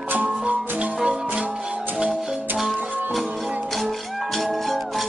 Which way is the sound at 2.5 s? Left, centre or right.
Centre.